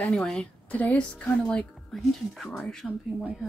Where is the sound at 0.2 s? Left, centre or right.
Centre.